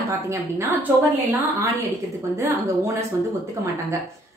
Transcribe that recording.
பாத்தீங்க அப்படின்னா சுவர்ல எல்லாம் ஆணி அடிக்கிறதுக்கு வந்து அங்க ஓனர்ஸ் வந்து ஒத்துக்க மாட்டாங்க.